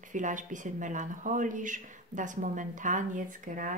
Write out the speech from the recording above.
Vielleicht ein bisschen melancholisch, dass momentan jetzt gerade.